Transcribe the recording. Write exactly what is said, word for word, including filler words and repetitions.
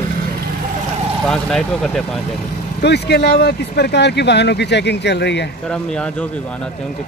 पाँच नाइट को करते हैं, पाँच दिन। तो इसके अलावा किस प्रकार की वाहनों की चेकिंग चल रही है? सर हम यहाँ जो भी वाहन आते हैं उनकी।